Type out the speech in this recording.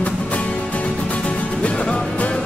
(no speech)